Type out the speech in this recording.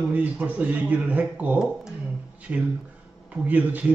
우리 벌써 얘기를 했고, 제일 보기에도 제일.